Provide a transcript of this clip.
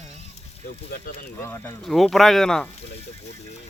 உப்பு கரெக்டாக தானே? சூப்பராக இருக்குதுண்ணா. லைட்டாக போட்டு.